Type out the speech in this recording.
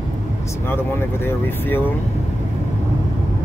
There's another one over there refueling.